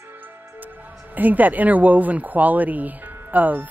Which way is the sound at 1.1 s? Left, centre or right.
Right.